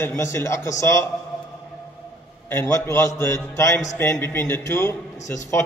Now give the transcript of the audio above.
Masjid al-Aqsa, and what was the time span between the two? It says